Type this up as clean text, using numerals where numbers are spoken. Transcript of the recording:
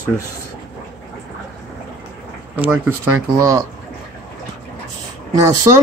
I like this tank a lot. Now, some